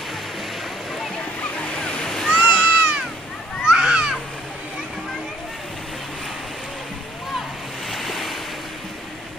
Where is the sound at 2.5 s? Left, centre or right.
Right.